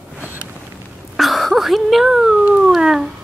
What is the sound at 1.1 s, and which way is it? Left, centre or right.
Whimper, centre.